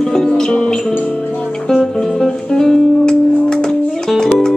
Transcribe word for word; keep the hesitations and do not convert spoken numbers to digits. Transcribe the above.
(no speech)